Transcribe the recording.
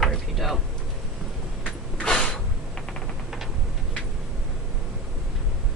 If you don't.